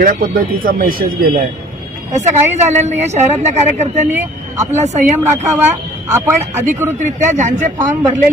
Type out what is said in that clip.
वेगळ्या पद्धतीचा मेसेज गेलाय. तसं काही झालेलं नाही. शहरातल्या कार्यकर्त्यांनी आपला संयम राखावा. आपण अधिकृतरित्या ज्यांचे फॉर्म भरलेले.